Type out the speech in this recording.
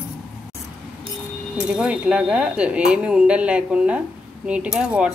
ఇదిగో ఇట్లాగా ఏమి ఉండలు లేకుండా నీట్గా వాటర్.